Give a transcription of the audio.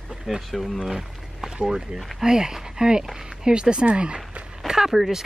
Yeah, show them the board here. Oh yeah, all right, here's the sign. Copper.